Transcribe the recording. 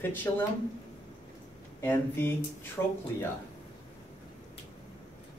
Capitulum and the trochlea.